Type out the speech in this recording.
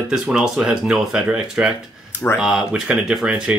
This one also has no ephedra extract, right? Which kind of differentiates.